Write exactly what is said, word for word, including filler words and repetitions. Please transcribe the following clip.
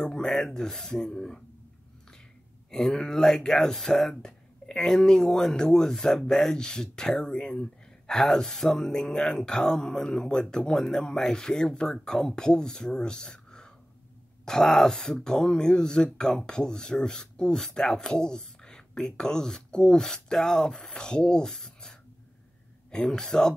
Medicine. And like I said, anyone who is a vegetarian has something in common with one of my favorite composers, classical music composers, Gustav Holst, because Gustav Holst himself